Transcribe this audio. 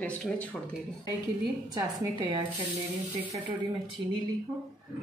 Rest में छोड़ दे रही हूँ। चाय के लिए चाशनी तैयार कर ले रही हूँ। तो एक कटोरी में चीनी ली हूँ।